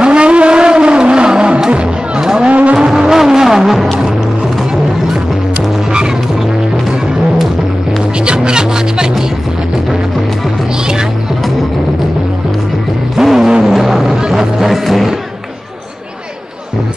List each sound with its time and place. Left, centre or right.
0.0 s vehicle: right
1.7 s music: right
2.7 s music: centre
8.3 s music: right
13.2 s a sound: centre
14.1 s music: centre